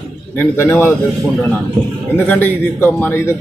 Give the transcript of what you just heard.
నేను ధన్యవాదాలు తెలుపుకుంటున్నాను. ఎందుకంటే ఇది.